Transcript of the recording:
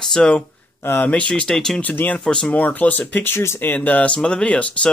So make sure you stay tuned to the end for some more close-up pictures and some other videos. So